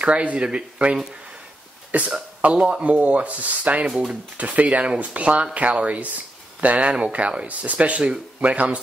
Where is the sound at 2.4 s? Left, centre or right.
Right.